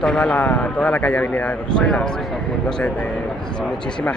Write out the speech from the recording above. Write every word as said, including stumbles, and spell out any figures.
Toda la, toda la calle Avenida de Bruselas. No sé, de, muchísima.